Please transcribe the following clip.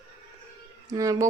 ને.